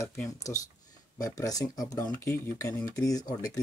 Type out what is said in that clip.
RPM. So by pressing up down key you can increase or decrease.